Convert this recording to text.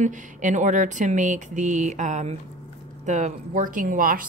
In order to make the working wash.